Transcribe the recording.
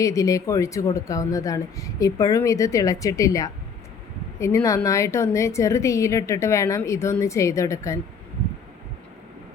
ഇതിലേക്ക് ഒഴിച്ചു കൊടുക്കാവുന്നതാണ്. ഇപ്പോഴും ഇത് തിളച്ചിട്ടില്ല. ഇനി നന്നായിട്ടൊന്ന് ചെറു തീയിലിട്ടിട്ട് വേണം ഇതൊന്ന് ചെയ്തെടുക്കാൻ.